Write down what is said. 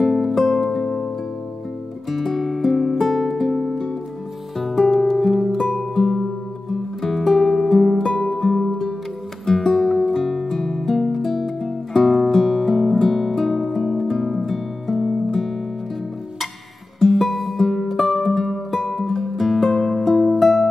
(no speech)